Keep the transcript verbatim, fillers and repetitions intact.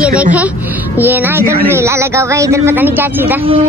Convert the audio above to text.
ये देखें, ये ना इधर मेला लगा हुआ है, इधर पता नहीं क्या चीज है।